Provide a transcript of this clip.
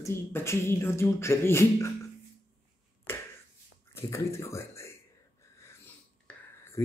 Di bacino di uccellino. Che critico è lei?